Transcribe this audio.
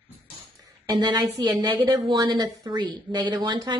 And then I see a negative 1 and a 3. Negative 1 times